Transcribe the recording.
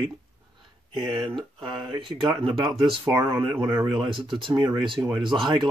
And I had gotten about this far on it when I realized that the Tamiya Racing White is a high